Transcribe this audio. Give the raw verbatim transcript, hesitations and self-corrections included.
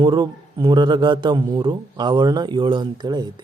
ಮೂರು ಮೂರರ ಘಾತ ಮೂರು ಆವರಣ ಏಳು ಅಂತೇಳಿ ಐತಿ.